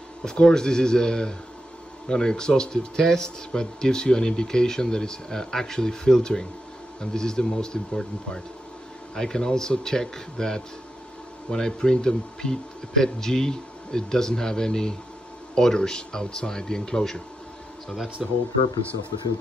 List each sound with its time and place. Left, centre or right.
0.2 s speech: centre
18.2 s speech: centre